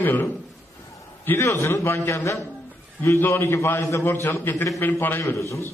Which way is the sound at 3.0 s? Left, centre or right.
Left.